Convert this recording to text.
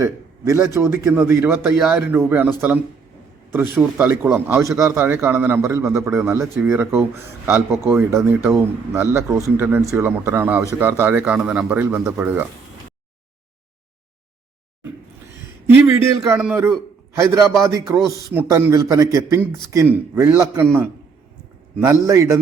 വില ചോദിക്കുന്നത് 25,000 രൂപയാണ്. സ്ഥലം തൃശ്ശൂർ തളിക്കുളം. ആവശ്യക്കാർ താഴെ കാണുന്ന നമ്പറിൽ ബന്ധപ്പെടുക. നല്ല ചെവിയിറക്കവും കാൽപ്പൊക്കവും ഇടനീട്ടവും നല്ല ക്രോസിംഗ് ടെൻഡൻസിയുള്ള മുട്ടനാണ്. ആവശ്യക്കാർ താഴെ കാണുന്ന നമ്പറിൽ ബന്ധപ്പെടുക. ഈ വീഡിയോയിൽ കാണുന്ന ഒരു ഹൈദരാബാദി ക്രോസ് മുട്ടൻ വിൽപ്പനയ്ക്ക്. പിങ്ക് സ്കിൻ, വെള്ളക്കണ്ണ്, നല്ല.